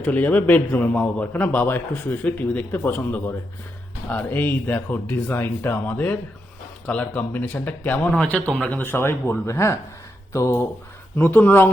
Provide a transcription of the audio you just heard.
চলে যাবে বেডরুমে মা বাবার, কেন বাবা একটু শুয়ে শুয়ে টিভি দেখতে পছন্দ করে। আর এই দেখো ডিজাইনটা, আমাদের কালার কম্বিনেশনটা কেমন হয়েছে তোমরা কিন্তু সবাই বলবে। হ্যাঁ, তো নতুন রং।